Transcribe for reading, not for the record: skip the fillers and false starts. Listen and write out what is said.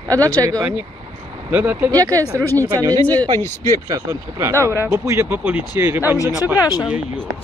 A dlaczego? Rozumie pani? No dlatego, że Jaka jest różnica tak, proszę pani, między... No niech pani spieprza stąd, przepraszam. Dobra. Bo pójdę po policję, że Dobrze, pani nie przepraszam. napastuje i już.